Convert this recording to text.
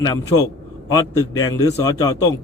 นำโชคออสตึกแดงหรือสจโต้ง